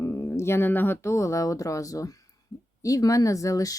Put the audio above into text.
Я не наготовила одразу. І в мене залишилося.